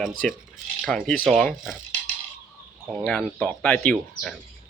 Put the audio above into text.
เสร็จครั้งที่2นะครับ ของงานตอกใต้ติวนะครับ